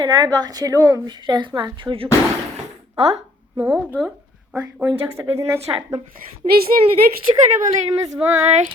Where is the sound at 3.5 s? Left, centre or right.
Right.